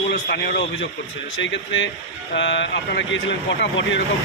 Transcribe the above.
বলে স্থানীয়রা অভিযোগ করছে। সেই ক্ষেত্রে আপনারা গিয়েছিলেন, কটা বডি এরকম?